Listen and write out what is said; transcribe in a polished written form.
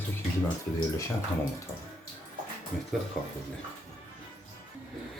İkinci mərtəbədə yerləşən hamam otağı. Mütləq kafelli.